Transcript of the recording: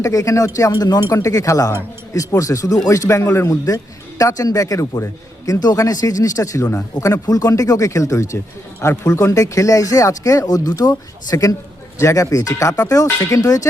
এখানে হচ্ছে আমাদের নন কন্ট্যাক্টে খেলা হয় স্পোর্টসে, শুধু ওয়েস্ট বেঙ্গলের মধ্যে টাচ অ্যান্ড ব্যাকের উপরে, কিন্তু ওখানে সেই জিনিসটা ছিল না। ওখানে ফুল কন্ট্যাক্টে ওকে খেলতে হয়েছে। আর ফুল কন্ট্যাক্ট খেলে এসে আজকে ও দুটো সেকেন্ড জায়গা পেয়েছে, কাতাতেও সেকেন্ড হয়েছে।